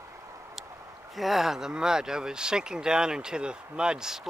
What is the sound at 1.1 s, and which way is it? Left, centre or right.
Speech, centre.